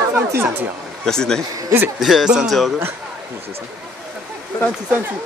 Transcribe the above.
Santiago. That's his name. Is it? Yeah, Santiago. What's his name? Santi, Santi.